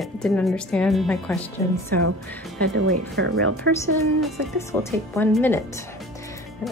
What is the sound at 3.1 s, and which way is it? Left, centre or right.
Speech, right.